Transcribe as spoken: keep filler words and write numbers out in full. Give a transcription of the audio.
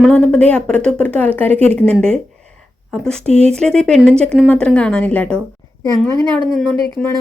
നമ്മൾ വന്നപ്പോൾ ദേ അപ്പുറത്തും ഇപ്പുറത്തും ആൾക്കാരൊക്കെ ഇരിക്കുന്നുണ്ട്. അപ്പോൾ സ്റ്റേജിലത് പെണ്ണും ചെക്കനും മാത്രം കാണാനില്ല കേട്ടോ. ഞങ്ങളങ്ങനെ അവിടെ നിന്നുകൊണ്ടിരിക്കുമ്പോഴാണ്.